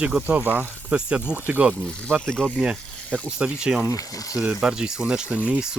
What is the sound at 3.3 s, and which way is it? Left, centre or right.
Speech, centre.